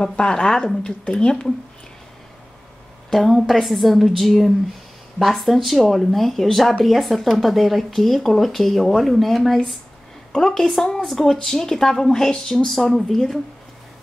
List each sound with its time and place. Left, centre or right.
0.3 s speech: centre
3.1 s speech: centre